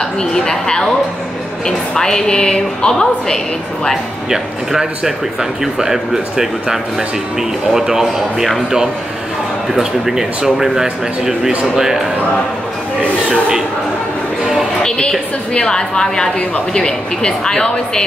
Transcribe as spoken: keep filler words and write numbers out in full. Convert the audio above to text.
We either help, inspire you, or motivate you in some way. Yeah, and can I just say a quick thank you for everybody that's taken the time to message me or Dom, or me and Dom, because we've been getting so many nice messages recently, and it's just, it, It makes us realise why we are doing what we're doing, because I Yeah. always say